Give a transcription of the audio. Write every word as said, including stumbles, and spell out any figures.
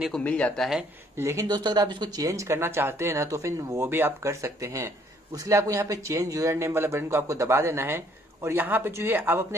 को मिल जाता है। लेकिन दोस्तों अगर आप इसको चेंज करना चाहते हैं ना तो फिर वो भी आप कर सकते हैं। उसके लिए आपको यहाँ पे change user name वाला बटन को आपको दबा देना है और यहाँ पे जो है आप अपने।